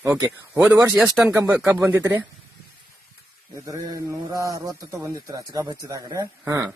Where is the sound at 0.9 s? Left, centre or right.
Centre.